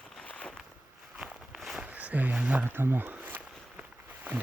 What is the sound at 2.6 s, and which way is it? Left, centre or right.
Speech, right.